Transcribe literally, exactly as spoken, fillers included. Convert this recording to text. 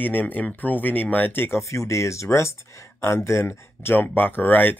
Him improving. He might take a few days rest and then jump back right.